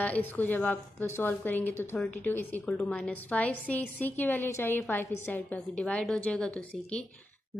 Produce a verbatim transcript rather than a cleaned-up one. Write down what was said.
इसको जब आप सॉल्व करेंगे तो thirty two is equal to minus five c। c की वैल्यू चाहिए, फाइव इस साइड पर आके डिवाइड हो जाएगा तो सी की।